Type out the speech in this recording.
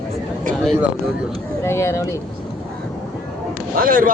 4000.